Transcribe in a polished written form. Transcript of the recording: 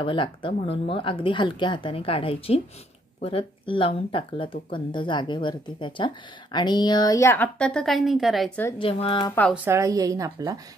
लागतं, म्हणून मग अगदी हलक्या हाताने काढायची. परत लावून टाकला तो कंद जागेवरती त्याच्या. आणि या आत्ता तर काही नाही करायचं, जेव्हा पावसाळा येईन आपला.